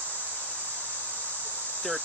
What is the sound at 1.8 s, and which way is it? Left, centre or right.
Speech, left.